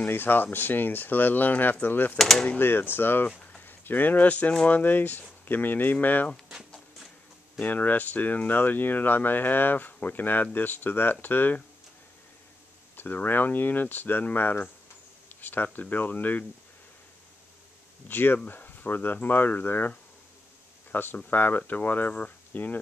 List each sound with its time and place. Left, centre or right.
0.0 s speech: left
2.1 s speech: centre
2.6 s speech: left
3.3 s a sound: left
3.6 s speech: left
7.6 s speech: left
12.9 s speech: left
18.0 s speech: left
20.9 s speech: left